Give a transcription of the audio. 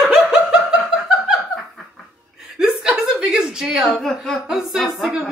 This guy's the biggest G up. I'm so sick of